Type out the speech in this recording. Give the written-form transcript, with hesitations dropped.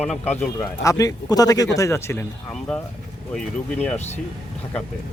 আমার নাম কাজল রায়। আপনি কোথা থেকে কোথায় যাচ্ছিলেন? আমরা ওই রুগী নিয়ে আসছি ঢাকাতে।